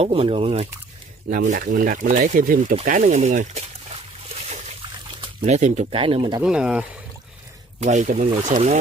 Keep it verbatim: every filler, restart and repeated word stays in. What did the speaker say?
Của mình rồi mọi người. Là mình đặt mình đặt mình lấy thêm thêm chục cái nữa nha mọi người. Mình lấy thêm chục cái nữa mình đánh uh, quay cho mọi người xem nó.